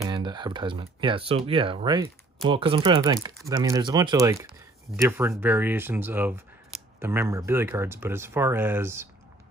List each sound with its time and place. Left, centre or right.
0.1 s speech: centre